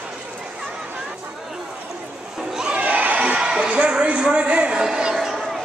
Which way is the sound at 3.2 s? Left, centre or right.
Centre.